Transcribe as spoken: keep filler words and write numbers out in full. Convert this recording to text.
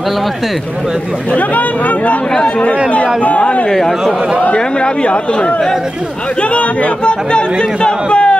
नमस्ते। मान गए आज तो, कैमरा भी हाथ में।